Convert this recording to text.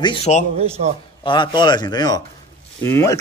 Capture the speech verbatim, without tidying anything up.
Vez só. Uma vez só. Ah, tá, olha, gente, aí, ó. Um, ele